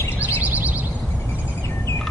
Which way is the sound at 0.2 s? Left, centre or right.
Right.